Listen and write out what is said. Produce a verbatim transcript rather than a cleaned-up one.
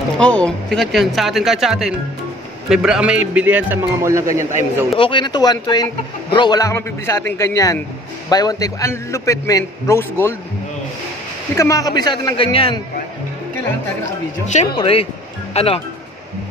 Oo, sikat yan. Sa atin, kahit sa atin. May, bra- may bilihan sa mga mall na ganyan time zone. Okay na to, one twenty. Bro, wala kang mabibili sa atin ganyan. Buy one, take one. Ang lupit, men. Rose gold. Hindi ka makakabili sa atin ng ganyan. Kailangan tayo naka-video? Siyempre. Ano?